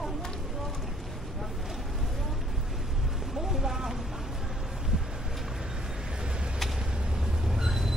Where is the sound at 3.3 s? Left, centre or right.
Centre.